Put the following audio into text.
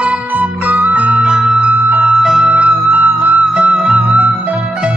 (no speech)